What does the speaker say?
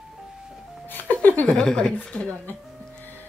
ブロッコリー好きだね。